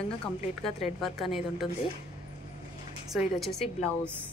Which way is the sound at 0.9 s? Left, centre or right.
Centre.